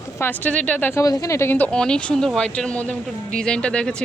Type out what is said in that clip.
তো ফার্স্টে যেটা দেখাবো দেখেন, এটা কিন্তু অনেক সুন্দর হোয়াইটের মধ্যে। আমি একটু ডিজাইনটা দেখাচ্ছি।